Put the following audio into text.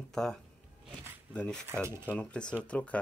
Tá danificado, então não precisa trocar.